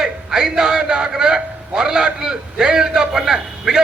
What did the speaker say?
5 ஆண்டு ஆகிற வரலாற்றில் ஜெயலலிதா பண்ண மிக